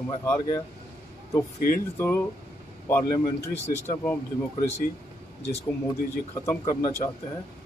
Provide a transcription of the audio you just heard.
मैं हार गया। तो फील्ड तो parliamentary system of democracy, जिसको मोदी जी ख़त्म करना चाहते हैं।